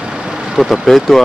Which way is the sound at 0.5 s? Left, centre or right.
Centre.